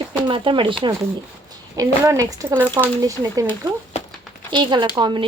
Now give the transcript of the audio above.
Shipping మాత్రం additional ఉంటుంది. ఇందులో next colour combination అయితే మీకు ఈ కలర్ కాంబినేషన్.